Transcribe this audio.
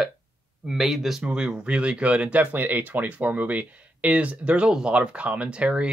Made this movie really good, and definitely an A24 movie, is there's a lot of commentary.